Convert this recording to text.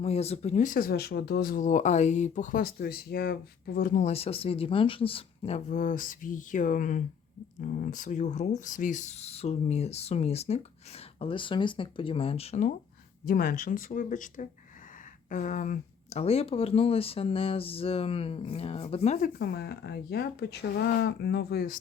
Я зупинюся, з вашого дозволу. А, і похвастаюсь, я повернулася в свій Dimensions, в свою гру, в свій сумісник, але сумісник по Dimensions, вибачте. Але я повернулася не з ведмедиками, а я почала новий.